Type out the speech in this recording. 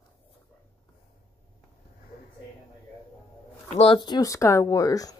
Let's do Sky Wars.